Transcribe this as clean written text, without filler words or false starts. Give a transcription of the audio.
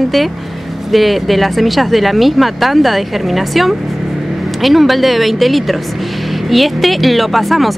De las semillas de la misma tanda de germinación en un balde de 20 litros. Y este lo pasamos.